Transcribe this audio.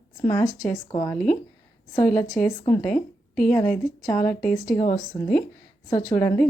Smash చేసుకోవాలి. So ఇలా చేసుకుంటే టీ అనేది చాలా టేస్టీగా వస్తుంది. సో చూడండి.